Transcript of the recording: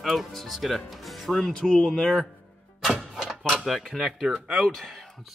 out. So just get a trim tool in there. Pop that connector out. Let's